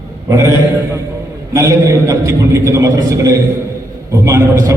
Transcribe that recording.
വളരെ നല്ല നിലയിൽ നടത്തിക്കൊണ്ടിരിക്കുന്ന മദ്രസകളെ ബഹുമാനപ്പെട്ട.